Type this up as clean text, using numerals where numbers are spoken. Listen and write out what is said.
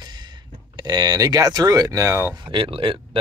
And it got through it. Now, it